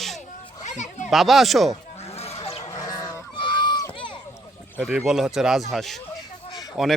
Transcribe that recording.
বাবা আসো। এটি বলা হচ্ছে রাজহাঁস। অনেক।